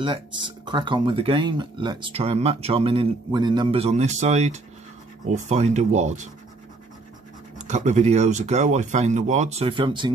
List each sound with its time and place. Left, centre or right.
0.0 s speech: centre
7.5 s speech: right